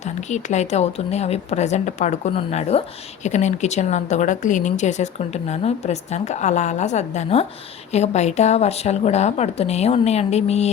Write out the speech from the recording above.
దానికి ఇట్లయితే అవుతుంది. అవి ప్రజెంట్ పడుకుని ఉన్నాడు. ఇక నేను కిచెన్లో అంతా కూడా క్లీనింగ్ చేసేసుకుంటున్నాను. ప్రస్తుతానికి అలా అలా సర్దాను. ఇక బయట వర్షాలు కూడా పడుతూనే ఉన్నాయండి. మీ